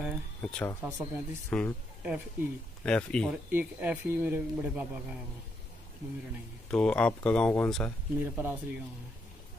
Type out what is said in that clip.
है। अच्छा। 735 FE। FE। और एक FE मेरे बड़े पापा का है, वो मेरा नहीं है। तो आपका गांव कौन सा है? मेरा परासरी गांव है।